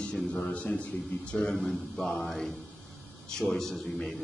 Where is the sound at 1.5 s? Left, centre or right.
Centre.